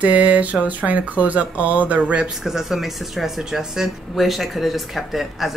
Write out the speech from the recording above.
Stitch. I was trying to close up all the rips because that's what my sister has suggested. Wish I could have just kept it as a